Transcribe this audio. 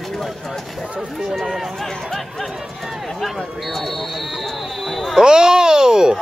Oh!